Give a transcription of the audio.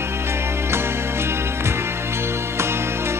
(no speech)